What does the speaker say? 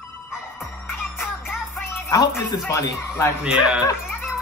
I hope this is funny. Like, Yeah.